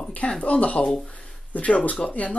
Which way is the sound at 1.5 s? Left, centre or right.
Left.